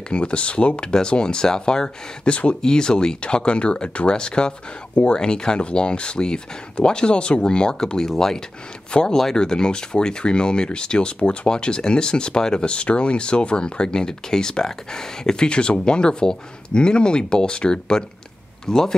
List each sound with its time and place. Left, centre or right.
0.1 s speech: left
2.6 s speech: centre
9.4 s speech: centre